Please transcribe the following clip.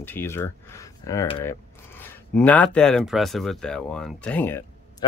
Teaser. All right. Not that impressive with that one. Dang it.